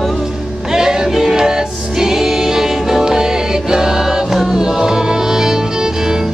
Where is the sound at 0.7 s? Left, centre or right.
Centre.